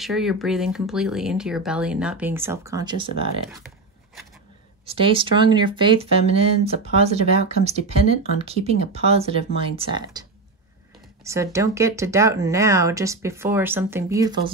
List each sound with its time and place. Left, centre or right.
0.0 s speech: centre
4.9 s speech: centre
11.2 s speech: centre